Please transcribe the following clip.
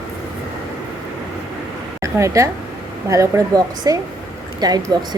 এখন এটা ভালো করে বক্সে, টাইট বক্সে।